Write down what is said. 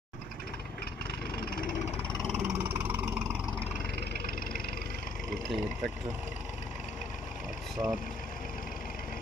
देखें ये ट्रैक्टर साथ साथ।